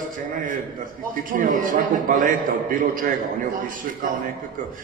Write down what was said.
Scena je artističnija od svakog baleta, od bilo čega. On je opisuje kao nekakav.